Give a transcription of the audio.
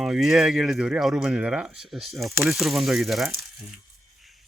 VA ಹೇಳಿದ್ದೀವಿ ರೀ, ಅವರು ಬಂದಿದ್ದಾರೆ, ಪೊಲೀಸರು ಬಂದೋಗಿದ್ದಾರೆ.